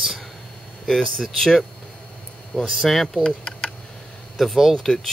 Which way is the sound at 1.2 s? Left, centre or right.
Centre.